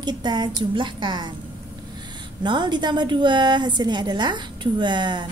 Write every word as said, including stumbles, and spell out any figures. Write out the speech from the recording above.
Kita jumlahkan. nol ditambah dua hasilnya adalah dua.